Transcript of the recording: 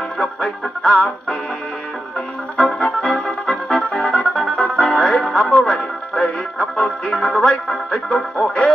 Your place is Tom Billy. Hey, couple ready, say couple to the right, they go for.